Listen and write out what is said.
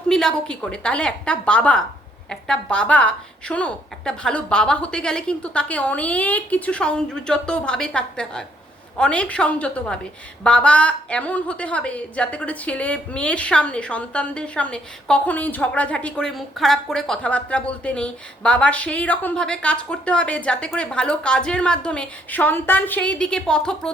মিলাবো কি করে? তাহলে একটা বাবা, শোনো, একটা ভালো বাবা হতে গেলে কিন্তু তাকে অনেক কিছু সংযতভাবে থাকতে হয়, অনেক সংযতভাবে। বাবা এমন হতে হবে যাতে করে ছেলে মেয়ের সামনে, সন্তানদের সামনে কখনোই ঝগড়াঝাটি করে মুখ খারাপ করে কথাবার্তা বলতে নেই। বাবার সেই রকমভাবে কাজ করতে হবে যাতে করে ভালো কাজের মাধ্যমে সন্তান সেই দিকে পথ।